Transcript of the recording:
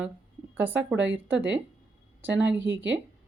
ಕಸ ಕೂಡ ಇರ್ತದೆ. ಚೆನ್ನಾಗಿ ಹೀಗೆ.